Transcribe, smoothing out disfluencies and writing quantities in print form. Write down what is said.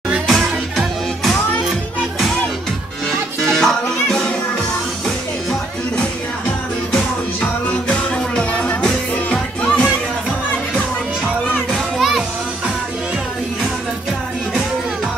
알랑가 몰라 왜 발끈해야 하는 건지. 알랑가 몰라 왜 발끈해야 하는 건지. 알랑가 몰라 아리까리하면 까리해.